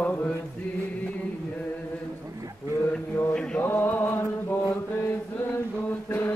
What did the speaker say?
Ție, în Iordan botezându-te.